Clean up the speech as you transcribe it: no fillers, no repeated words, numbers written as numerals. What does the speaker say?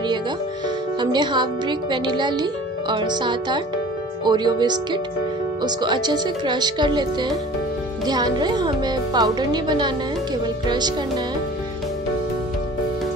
करिएगा। हमने half brick vanilla ली और 7-8 ओरियो बिस्किट, उसको अच्छे से क्रश कर लेते हैं। ध्यान रहे हमें पाउडर नहीं बनाना है, केवल क्रश करना है।